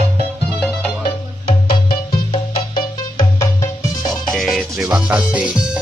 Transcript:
Oke, terima kasih.